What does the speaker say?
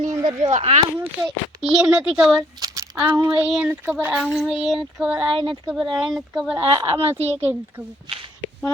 અંદર જો આ શું છે એ નથી ખબર, આ હું એ નથી ખબર, આ હું એ નથી ખબર, આ નથી ખબર, આ નથી ખબર, આમાંથી એક નથી ખબર.